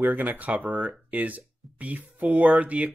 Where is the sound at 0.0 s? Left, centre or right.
Right.